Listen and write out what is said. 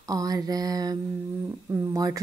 और मॉडरेट।